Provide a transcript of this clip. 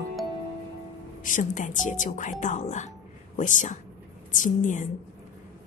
圣诞节就快到了，我想今年。